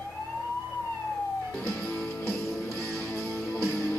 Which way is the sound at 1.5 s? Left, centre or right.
Centre.